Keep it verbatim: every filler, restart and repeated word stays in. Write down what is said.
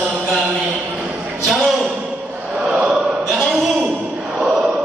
Kami. Shalom. Ya'ahowu.